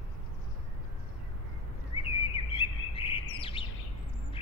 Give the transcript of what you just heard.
(no speech)